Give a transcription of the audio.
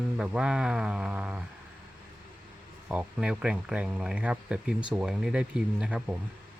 แบบว่า ออกแนวแกร่งๆหน่อยนะครับ แต่พิมพ์สวยตรงนี้ได้พิมพ์นะครับผม